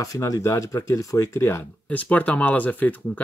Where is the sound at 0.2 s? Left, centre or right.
Left.